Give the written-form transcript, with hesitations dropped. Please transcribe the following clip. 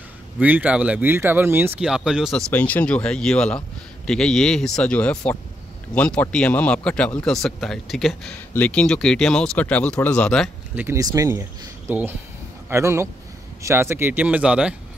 Wheel travel है। Wheel travel means कि आपका जो सस्पेंशन जो है ये वाला, ठीक है, ये हिस्सा जो है 140 mm आपका ट्रैवल कर सकता है, ठीक है। लेकिन जो KTM है उसका ट्रैवल थोड़ा ज़्यादा है, लेकिन इसमें नहीं है। तो I don't know, शायद से KTM में ज़्यादा है।